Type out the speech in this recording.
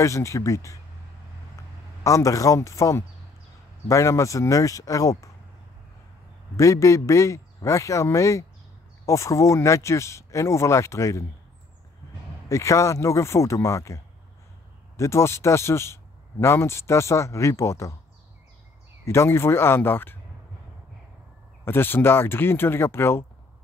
1000 gebied. Aan de rand van. Bijna met zijn neus erop. BBB, weg ermee of gewoon netjes in overleg treden. Ik ga nog een foto maken. Dit was Tessus namens Tessa Reporter. Ik dank u voor uw aandacht. Het is vandaag 23 april.